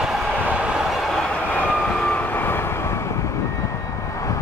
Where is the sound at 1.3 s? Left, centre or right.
Left.